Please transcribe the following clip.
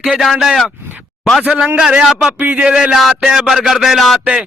ویکھے جان ڈئے آ۔ بس لنگر آ، آپاں پیزے دے لاتے، برگر دے لاتے۔